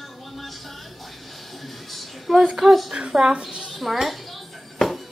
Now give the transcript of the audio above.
Well, it's called Craft Smart.